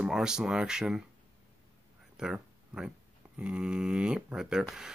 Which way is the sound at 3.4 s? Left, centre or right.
Centre.